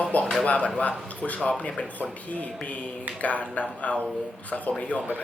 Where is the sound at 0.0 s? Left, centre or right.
Left.